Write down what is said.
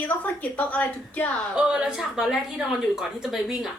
ต้องสะกิดต้องอะไรทุกอย่าง เออแล้วฉากตอนแรกที่นอนอยู่ก่อนที่จะไปวิ่งอ่ะ